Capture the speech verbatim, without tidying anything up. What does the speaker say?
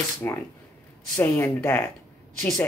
This one, saying that she said.